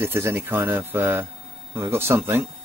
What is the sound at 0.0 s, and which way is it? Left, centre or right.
Speech, right.